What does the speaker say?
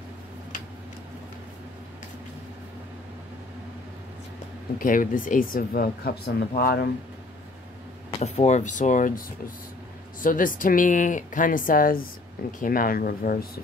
Okay, with this Ace of Cups on the bottom, the Four of Swords. So this to me kind of says, and came out in reverse.